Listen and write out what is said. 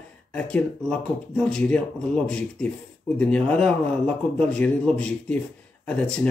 akken la Coupe d'Algérie d l'objectif. Ur d-nniɣ ara la Coupe d'Algérie d l'objectif ad tt.